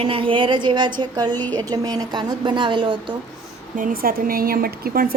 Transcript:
એના હેર જ એવા છે કરલી, એટલે મેં એને કાનો જ બનાવેલો હતો. ને એની સાથે મેં અહીંયા મટકી પણ.